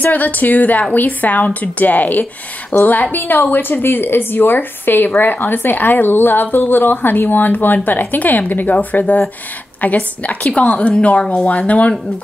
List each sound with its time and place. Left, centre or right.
0.0 s a woman's voice: left